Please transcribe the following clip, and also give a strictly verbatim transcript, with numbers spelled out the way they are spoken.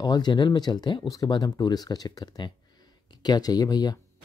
All general में चलते हैं, उसके बाद हम टूरिस्ट का चेक करते हैं कि क्या चाहिए भैया।